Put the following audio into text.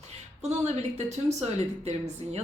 Bununla birlikte tüm söylediklerimizin